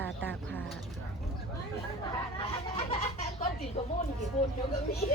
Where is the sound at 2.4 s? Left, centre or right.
Centre.